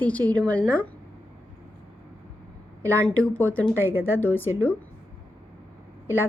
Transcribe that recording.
చేయడం వలన ఇలా అంటుకుపోతుంటాయి కదా దోశలు. ఇలా.